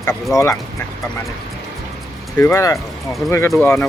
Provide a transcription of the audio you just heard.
กับล้อหลังนะประมาณนี้ ถือว่าอ๋อเพื่อนๆก็ดูเอานะ